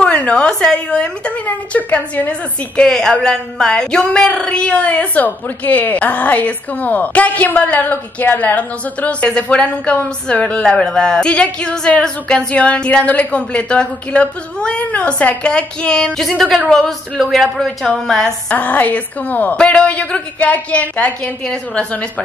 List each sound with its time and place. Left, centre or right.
0.0 s speech: centre
2.8 s speech: centre
18.5 s a woman's voice: centre
19.5 s speech: centre